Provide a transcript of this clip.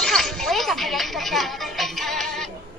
我也想开圆一个圈。